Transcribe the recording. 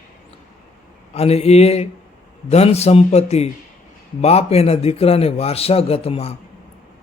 અને એ ધન સંપત્તિ બાપ એના દીકરાને વારસાગતમાં.